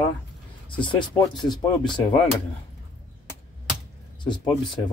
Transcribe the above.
Vocês podem observar, galera. Vocês podem observar.